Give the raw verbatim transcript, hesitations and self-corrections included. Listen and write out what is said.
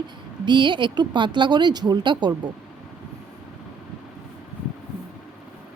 দিয়ে একটু পাতলা করে ঝোলটা করব।